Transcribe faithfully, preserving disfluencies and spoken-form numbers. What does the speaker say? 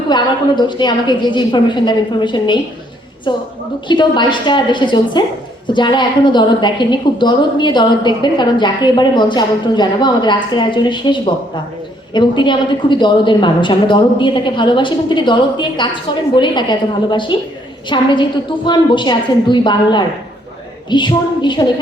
আমার কোনো দোষ নেই, আমাকে যে যে ইনফরমেশন দেয় ইনফরমেশন নেই। সো দুঃখিত, বাইশটা দেশে চলছে। তো যারা এখনো দরদ দেখেননি, খুব দরদ নিয়ে দরদ দেখবেন, কারণ যাকে এবারে মঞ্চে আমন্ত্রণ জানাবো আমাদের আজকের আয়োজনের শেষ বক্তা, এবং তিনি আমাদের খুবই দরদের মানুষ। আমরা দরদ দিয়ে তাকে ভালোবাসি এবং তিনি দরদ দিয়ে কাজ করেন বলেই তাকে এত ভালোবাসি। সামনে যেহেতু তুফান বসে আছেন দুই বাংলার ভীষণ ভীষণ।